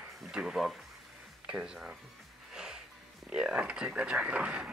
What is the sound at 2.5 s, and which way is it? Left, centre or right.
Music, centre.